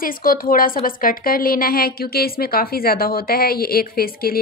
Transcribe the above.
इसको थोड़ा सा बस कट कर लेना है क्योंकि इसमें काफ़ी ज़्यादा होता है ये एक फेस के लिए।